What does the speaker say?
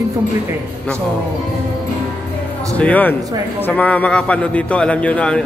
Incomplete eh. So yun, sa mga makapanood nito, alam nyo na.